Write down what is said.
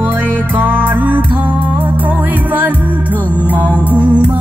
Tuổi còn thơ tôi vẫn thường mộng mơ.